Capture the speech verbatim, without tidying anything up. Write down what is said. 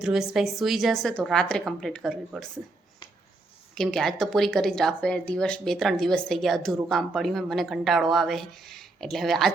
ધ્રુવેશભાઈ સૂઈ જશે તો રાત્રે કમ્પ્લીટ કરવી પડશે, કેમ કે આજ તો પૂરી કરી જ રાખવે. દિવસ બે ત્રણ દિવસ થઈ ગયા અધૂરું કામ પડ્યું હોય, મને કંટાળો આવે. એટલે હવે આજ.